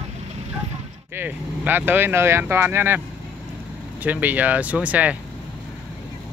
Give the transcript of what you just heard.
Ok, đã tới nơi an toàn nhé anh em. Chuẩn bị xuống xe.